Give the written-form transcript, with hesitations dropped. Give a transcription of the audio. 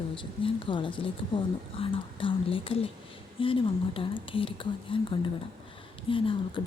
ചോദിച്ചു. ഞാൻ കോളേജിലേക്ക് പോകുന്നു. ആണോ? ടൗണിലേക്കല്ലേ? ഞാനും അങ്ങോട്ടാണ്. കയറിക്കോ, ഞാൻ കൊണ്ടുവിടാം. ഞാൻ അവൾക്ക്.